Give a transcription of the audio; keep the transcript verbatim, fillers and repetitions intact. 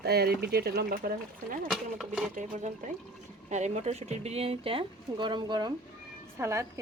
তাই আর এই ভিডিওটা লম্বা করা হচ্ছে না। আজকের মতো ভিডিওটা এই পর্যন্তই। আর এই মটরশুঁটির বিরিয়ানিটা গরম গরম সালাদ।